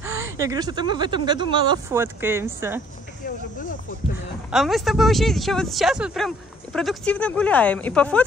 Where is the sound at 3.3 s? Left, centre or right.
Left.